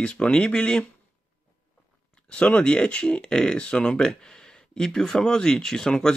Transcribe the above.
Disponibili sono 10 e sono, beh, i più famosi ci sono quasi.